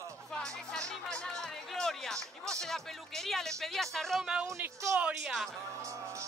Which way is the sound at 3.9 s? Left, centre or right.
Centre.